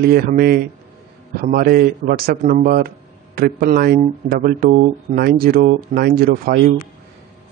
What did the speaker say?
लिए हमें हमारे WhatsApp number 9992290905।